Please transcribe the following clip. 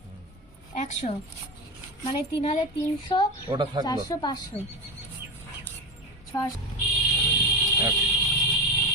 100, মানে 3300। ওটা থাকলো। 400, 500, 600। 100।